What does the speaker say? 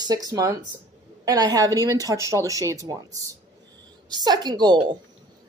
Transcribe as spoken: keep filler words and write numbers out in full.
Six months, and I haven't even touched all the shades once. Second goal.